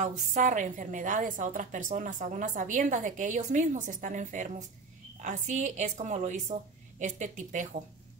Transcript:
Causar enfermedades a otras personas, a unas sabiendas de que ellos mismos están enfermos. Así es como lo hizo este tipejo.